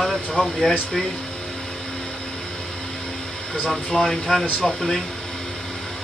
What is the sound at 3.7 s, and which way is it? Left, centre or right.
Speech, centre.